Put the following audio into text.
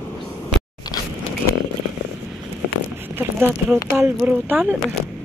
Okay. After that, rotal brutal.